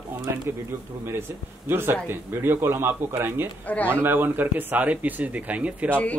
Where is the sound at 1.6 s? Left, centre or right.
Right.